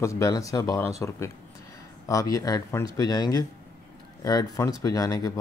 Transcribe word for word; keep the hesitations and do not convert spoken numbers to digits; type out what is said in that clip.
पास balance है बारह सौ रुपये। आप ये ऐड फंड्स पे जाएंगे। ऐड फंड्स पे जाने के बाद।